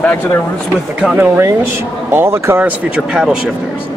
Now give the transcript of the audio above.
Back to their roots with the Continental range. All the cars feature paddle shifters.